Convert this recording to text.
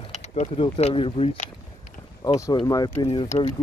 Patterdale Terrier breed. Also, in my opinion, a very good.